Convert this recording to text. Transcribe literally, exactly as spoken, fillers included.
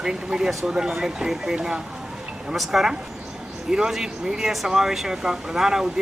Print media సోదరులందరికీ పేరు పేరున నమస్కారం. ఈరోజు ఈ మీడియా సమావేశం యొక్క ప్రధాన ఉద్దేశం.